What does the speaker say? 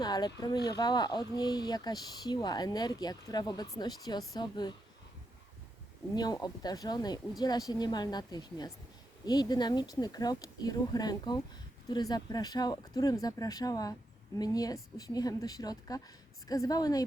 Ale promieniowała od niej jakaś siła, energia, która w obecności osoby nią obdarzonej udziela się niemal natychmiast. Jej dynamiczny krok i ruch ręką, którym zapraszała mnie z uśmiechem do środka, wskazywały.